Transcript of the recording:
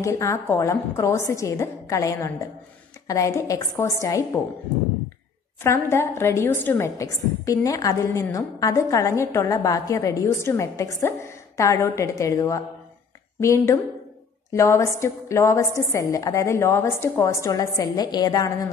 ആ column cross ചെയ്ത് കളയുന്നുണ്ട്, അതായത് എക്സ് കോസ്റ്റായി പോവും. From the reduced matrix, പിന്നെ അതിൽ നിന്നും അത് കളഞ്ഞിട്ടുള്ള ബാക്കി റെഡ്യൂസ്ഡ് മെട്രിക്സ് താഴോട്ടെടുത്തെഴുതുക. വീണ്ടും ലോവസ്റ്റ് സെല്ല്, അതായത് ലോവസ്റ്റ് കോസ്റ്റ് ഉള്ള സെല്ല് ഏതാണെന്ന്.